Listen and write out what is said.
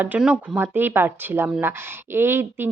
জন্য ঘুমাতেই পারছিলাম না। এই 3।